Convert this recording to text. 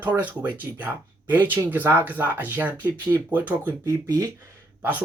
Torres ကိုပဲကြည့်ဗျာ။ဘယ်ချိန်ကစားကစားအရန်ဖြစ်ဖြစ်ပွဲထွက်ခွင့်ပြီးပြီးဘာ